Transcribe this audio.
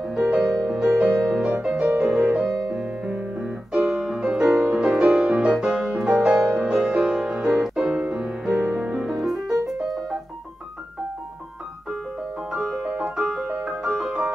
(no speech)